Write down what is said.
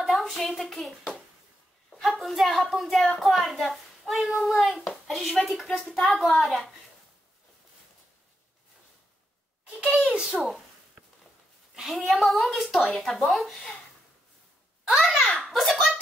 Dá um jeito aqui. Rapunzel, Rapunzel, acorda. Oi, mamãe. A gente vai ter que ir pro hospital agora. Que que é isso? É uma longa história, tá bom? Ana, você cortou.